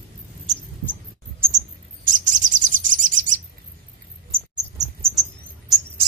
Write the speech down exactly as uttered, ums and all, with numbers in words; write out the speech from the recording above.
(no speech)